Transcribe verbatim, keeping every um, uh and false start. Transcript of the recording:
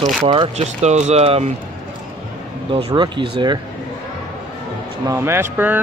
So far, just those um, those rookies there. Jamal Mashburn.